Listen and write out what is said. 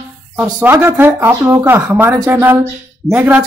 और स्वागत है आप लोगों का हमारे चैनल मेघराज।